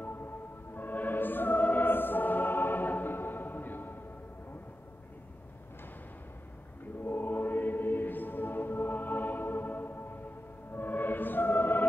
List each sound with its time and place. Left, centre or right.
0.0 s music: left
7.1 s music: left